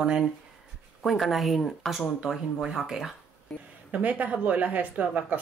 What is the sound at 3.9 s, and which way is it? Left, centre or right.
A woman's voice, right.